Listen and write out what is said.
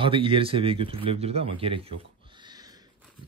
Daha da ileri seviyeye götürülebilirdi ama gerek yok.